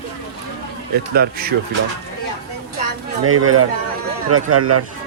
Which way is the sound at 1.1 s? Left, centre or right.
Right.